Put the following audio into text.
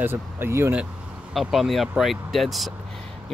As a unit up on the upright, dead.